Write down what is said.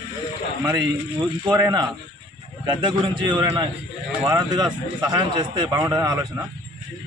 మరి ఇంకోరైనా గద్దె గురించి ఎవరైనా వారంతుగా సహాయం చేస్తే బాగుంటుందని ఆలోచన.